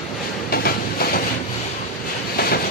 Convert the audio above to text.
(no speech)